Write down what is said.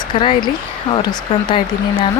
ಇಲ್ಲಿ ಒರೆಸ್ಕೊತಾ ಇದ್ದೀನಿ ನಾನು.